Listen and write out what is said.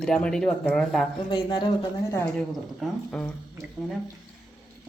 കുതിരാൻ വേണ്ടിയിട്ട് വെക്കണം കേട്ടാ. ഇപ്പം വൈകുന്നേരം വെക്കുന്നതിന് രാവിലെ കുതിർക്കണം. അങ്ങനെ.